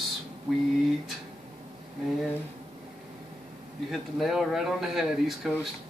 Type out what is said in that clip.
Sweet, man. You hit the nail right on the head, East Coast.